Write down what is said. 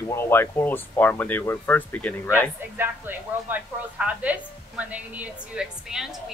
Worldwide Corals farm when they were first beginning, right? Yes, exactly. Worldwide Corals had this. When they needed to expand, we